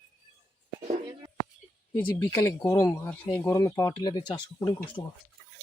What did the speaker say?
এই যে বিকালে গরম, আর এই গরমে পাওয়ার টিলারে চাষ করা কঠিন কষ্টকর।